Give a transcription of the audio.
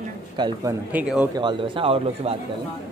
कल्पना, ठीक है, okay, all the best. और लोग से बात कर लें।